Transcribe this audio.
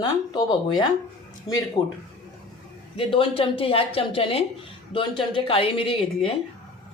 ना तो बघूया. मिरकूट ते 2 चमचे, ह्याच चमच्याने 2 चमचे काळी मिरी घेतली आहे.